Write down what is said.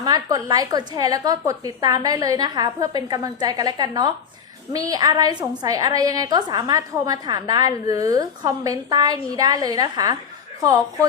มารถกดไลค์กดแชร์แล้วก็กดติดตามได้เลยนะคะ เพื่อเป็นกำลังใจกันและกันเนาะมีอะไรสงสัยอะไรยังไงก็สามารถโทรมาถามได้หรือคอมเมนต์ใต้นี้ได้เลยนะคะ ขอคน